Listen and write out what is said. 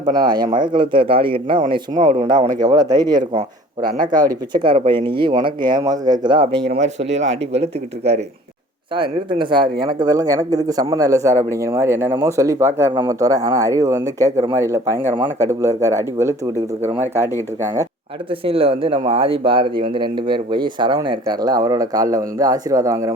பண்ணலாம், என் மக கழுத்தை தாலி கட்டினா உன்னை சும்மா விடுவேன்டா, உனக்கு எவ்வளோ தைரியம் இருக்கும், ஒரு அண்ணக்காவடி பிச்சைக்கார பையன் நீ, உனக்கு என் மக கேட்குதா அப்படிங்கிற மாதிரி சொல்லியெல்லாம் அடி வெளுத்துக்கிட்டு இருக்காரு. சார் நிறுத்துங்க சார், எனக்கு இதுக்கு சம்மந்தம் இல்லை சார் அப்படிங்கிற மாதிரி என்னென்னமோ சொல்லி பார்க்காரு நம்ம துறை. ஆனால் அறிவு வந்து கேட்குற மாதிரி இல்லை, பயங்கரமான கடுப்பில் இருக்கார், அடி வெளுத்து விட்டுக்கிட்டு இருக்கிற மாதிரி காட்டிக்கிட்டு இருக்காங்க. அடுத்த சீனில் வந்து நம்ம ஆதி பாரதி வந்து ரெண்டு பேர் போய் சரவணன் இருக்கார்ல, அவரோட காலில் வந்து ஆசீர்வாதம் வாங்குற.